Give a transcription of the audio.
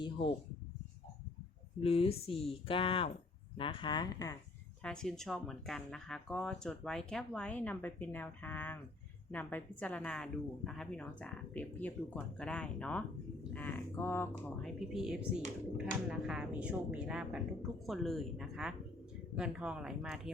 46 หรือ 49 นะคะอ่ะถ้าชื่นชอบเหมือนกันนะคะ ก็จดไว้แคปไว้นำไปเป็นแนวทางนำไปพิจารณาดูนะคะ พี่น้องจ๋าเปรียบเทียบดูก่อนก็ได้เนาะ ก็ขอให้พี่ๆ FC ทุกท่านนะคะ มีโชคมีลาภกันทุกๆ คนเลยนะคะ เงินทองไหลมาเท